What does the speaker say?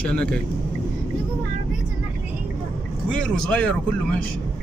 هناك اهي. يجوا عربية النقل إيه بقى؟ كبير وصغير وكله ماشي.